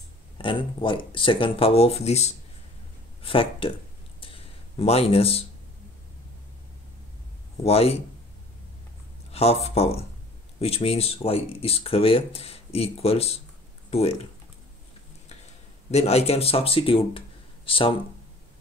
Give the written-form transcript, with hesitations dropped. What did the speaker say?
And y second power of this factor minus y half power, which means y square equals 12. Then I can substitute some